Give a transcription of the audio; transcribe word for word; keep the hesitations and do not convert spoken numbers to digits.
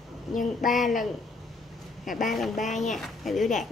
Nhân ba lần là ba lần ba nha, là biểu đạt.